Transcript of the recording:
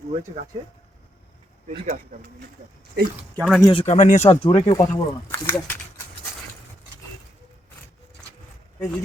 রয়েছে গাছে। এদিকে আসো, ক্যামেরা নিয়ে, এদিকে আসো। এই ক্যামেরা নিয়ে এসো, ক্যামেরা নিয়ে এসো, আর জোরে কেউ কথা বলো না। এদিকে আসো। এই।